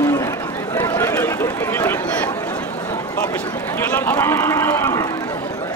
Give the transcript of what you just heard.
ನೀವೆಲ್ಲರೂ.